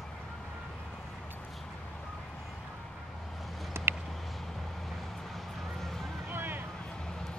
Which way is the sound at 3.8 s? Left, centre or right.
Right.